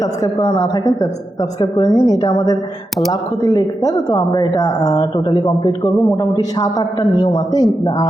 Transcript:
Subscribe করা না থাকেন সাবস্ক্রাইব করে নিন। এটা আমাদের লাভ ক্ষতির লেকচার, তো আমরা এটা টোটালি কমপ্লিট করব। মোটামুটি 7-8টা নিয়ম আছে।